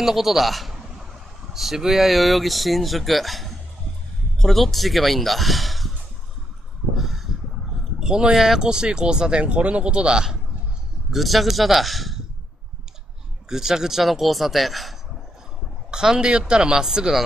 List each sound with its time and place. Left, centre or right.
0.0 s a man's voice: centre
7.0 s a sound: centre
8.0 s speech: centre
11.1 s speech: centre
13.5 s speech: centre
15.9 s speech: centre